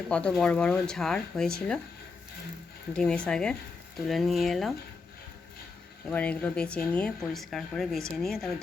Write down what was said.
কত বড় বড় ঝাড় হয়েছিল ডিমে শাকের, তুলে নিয়ে এলাম। এবার এগুলো বেছে নিয়ে, পরিষ্কার করে বেছে নিয়ে তারপর।